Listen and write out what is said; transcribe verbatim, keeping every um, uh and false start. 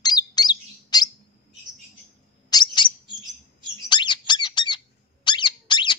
(no speech)